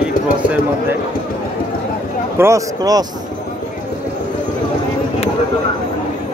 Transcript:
ক্রসের মধ্যে cross cross.